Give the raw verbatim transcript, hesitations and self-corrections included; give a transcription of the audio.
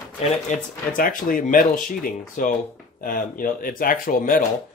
And it, it's, it's actually metal sheeting, so um, you know, it's actual metal.